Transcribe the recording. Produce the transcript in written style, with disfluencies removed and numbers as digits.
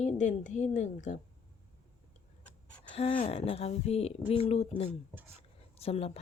เด่นที่ 1 กับ 5 นะคะพี่ๆวิ่งรูด 1สำหรับ